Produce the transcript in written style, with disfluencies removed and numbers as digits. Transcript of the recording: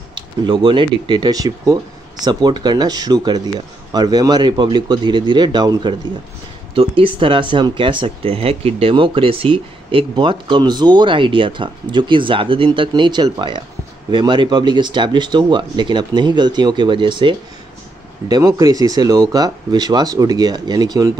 लोगों ने डिक्टेटरशिप को सपोर्ट करना शुरू कर दिया और वेमार रिपब्लिक को धीरे धीरे डाउन कर दिया। तो इस तरह से हम कह सकते हैं कि डेमोक्रेसी एक बहुत कमज़ोर आइडिया था जो कि ज़्यादा दिन तक नहीं चल पाया। Weimar Republic establish तो हुआ, लेकिन अपने ही गलतियों की वजह से डेमोक्रेसी से लोगों का विश्वास उठ गया, यानी कि उन।